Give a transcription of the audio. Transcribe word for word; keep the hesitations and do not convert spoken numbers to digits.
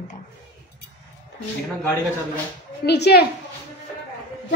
देखना गाड़ी का चाबी नीचे।